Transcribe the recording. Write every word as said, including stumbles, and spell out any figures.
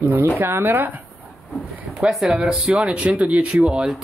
In ogni camera. Questa è la versione centodieci volt.